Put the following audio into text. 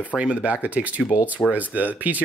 The frame in the back that takes two bolts, whereas the PTR